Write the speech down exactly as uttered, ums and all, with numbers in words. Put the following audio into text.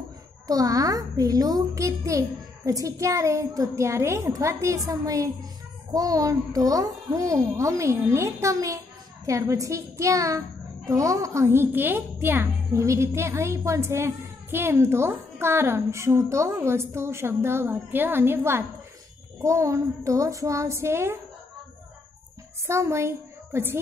તો આ, પેલું કે તે. પછી ક્યારે? તો ત્યારે અથવા તે સમયે. કોણ? તો હું, અમે અને તમે. ત્યાર પછી ક્યાં? તો અહીં કે ત્યાં. એવી રીતે અહીં પણ છે. કેમ? તો કારણ. શું? તો વસ્તુ, શબ્દ, વાક્ય અને વાત. કોણ? તો શું આવશે? સમય. પછી.